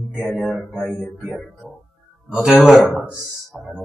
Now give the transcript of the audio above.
Alerta y despierto. No te duermas para no